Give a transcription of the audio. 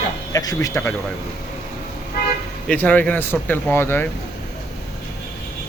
120 টাকা জোড়া এগুলো। এছাড়াও এখানে সোট্টেল পাওয়া যায়।